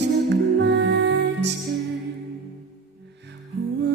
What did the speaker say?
Took my turn.